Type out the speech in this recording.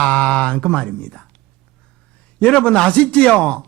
그 말입니다. 여러분 아시지요?